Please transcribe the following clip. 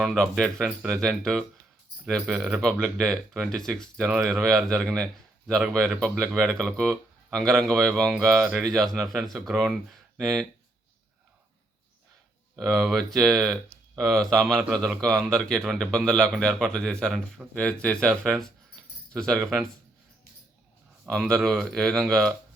Update friends. Present రేపు republic day 26 జనవరి 26 జరగబోయే republic వేడుకలకు అంగరంగ వైభవంగా రెడీ చేస్తున్నారు ఫ్రెండ్స్. గ్రౌండ్ని వచ్చే సామాన్య ప్రజలకు అందరికీ ఎటువంటి ఇబ్బందులు లేకుండా ఏర్పాట్లు చేశారు ఫ్రెండ్స్. చూశారు ఫ్రెండ్స్, అందరూ ఏ విధంగా.